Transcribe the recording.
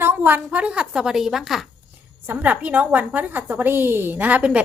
น้องวันพฤหัสบดีบ้างค่ะ สำหรับพี่น้องวันพฤหัสบดีนะคะเป็นแบบ